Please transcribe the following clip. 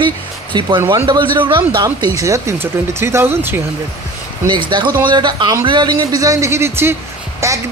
3.100 গ্রাম, দাম 23,300, 23,300। নেক্সট দেখো, তোমাদের একটা আমব্রেলা রিংয়ের ডিজাইন দেখিয়ে দিচ্ছি।